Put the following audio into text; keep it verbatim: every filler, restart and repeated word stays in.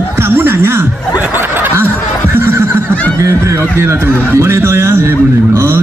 Kamu nanya. Ah. Okey, okey, okey lah tu. Boleh tu ya? Boleh, boleh, boleh.